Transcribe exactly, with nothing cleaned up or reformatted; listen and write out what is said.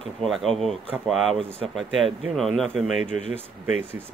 For like over a couple hours and stuff like that. You know, nothing major, just basic.